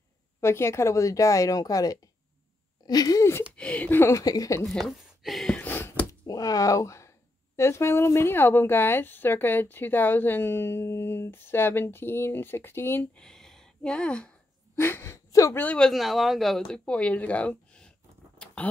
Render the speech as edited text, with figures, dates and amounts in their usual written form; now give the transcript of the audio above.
If I can't cut it with a die, I don't cut it. Oh my goodness. Wow. That's my little mini album, guys. Circa 2017, 16. Yeah. So it really wasn't that long ago. It was like 4 years ago.